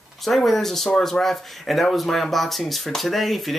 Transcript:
So anyway, there's Asura's Wrath, and that was my unboxings for today. If you